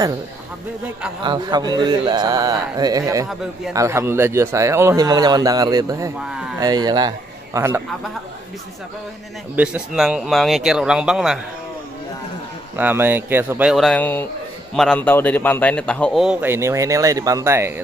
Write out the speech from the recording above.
Baik, baik, alhamdulillah. Alhamdulillah. Alhamdulillah jua saya. Allah himungnya mendengar itu. Iyalah. Handak apa bisnis apa wahini nih? Bisnis nang mangeker urang pang nah. Oh, iya. Nah, mangeker supaya orang yang merantau dari pantai ini tahu, oh, kayak ini wahini lah di pantai.